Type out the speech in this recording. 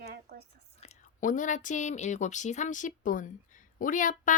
알고 있었어. 오늘 아침 7시 30분 우리 아빠.